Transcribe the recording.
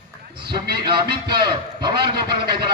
अमित पवार जोपर्यंत मैदानात.